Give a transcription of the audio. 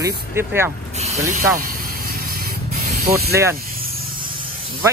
Clip tiếp theo, clip sau. Cột liền. Vách.